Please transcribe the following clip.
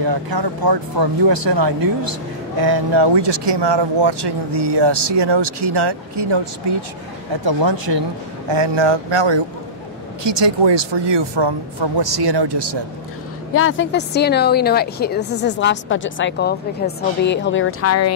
Counterpart from USNI News, and we just came out of watching the CNO's keynote speech at the luncheon. And Mallory, key takeaways for you from what CNO just said. Yeah, I think the CNO, you know, this is his last budget cycle because he'll be retiring.